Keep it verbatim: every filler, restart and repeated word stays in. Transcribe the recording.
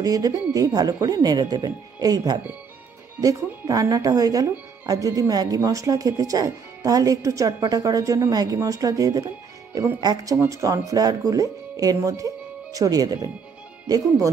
ছড়িয়ে দেবেন, দিয়ে ভালো করে নেড়ে দেবেন এইভাবে। দেখুন রান্নাটা হয়ে গেল। আর যদি ম্যাগি মশলা খেতে চায় তাহলে একটু চটপটা করার জন্য ম্যাগি মশলা দিয়ে দেবেন এবং এক চামচ কর্নফ্লাওয়ার গুলে এর মধ্যে ছড়িয়ে দেবেন। দেখুন।